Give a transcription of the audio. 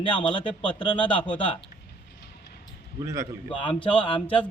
आम्हाला ते पत्र न दाखवता गुन्हे दाखल केले. आमच्याच.